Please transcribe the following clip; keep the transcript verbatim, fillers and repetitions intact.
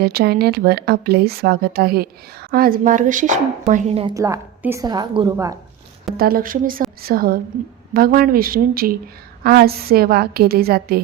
या चॅनेलवर आपले स्वागत आहे. आज मार्गशीर्ष महिन्यातला तिसरा गुरुवार. माता लक्ष्मीसह भगवान विष्णूंची आज सेवा केली जाते.